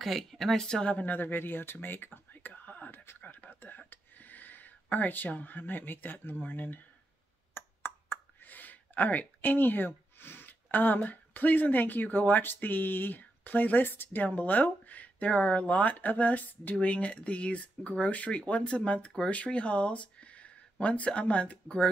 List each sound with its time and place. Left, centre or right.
0.0 s speech: centre
0.9 s speech: left
3.2 s a sound: left
7.5 s speech: left; by 21.9 s centre